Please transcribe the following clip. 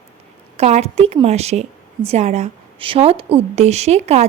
কার্তিক মাসে যারা সৎ উদ্দেশ্যে কাজ।